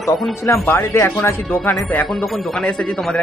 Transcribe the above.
তখন ছিলাম বাড়িতে, এখন আছি দোকানে। তো এখন তখন দোকানে এসেছি, তোমাদের।